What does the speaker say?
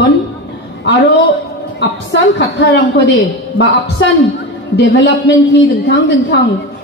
Aro apsan kattarangkode ba apsan development-ni dingtang dingtang.